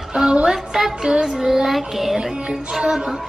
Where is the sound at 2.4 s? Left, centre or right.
Right.